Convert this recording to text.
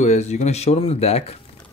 Is you're going to show them the deck.